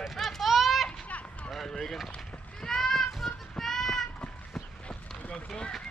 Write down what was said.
All right, Reagan.